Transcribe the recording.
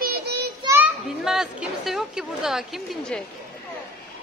Binmez, kimse yok ki burada. Kim binecek?